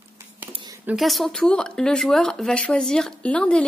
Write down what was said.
Donc à son tour, le joueur va choisir l'un des